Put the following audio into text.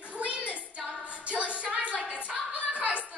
Clean this dump till it shines like the top of the Chrysler.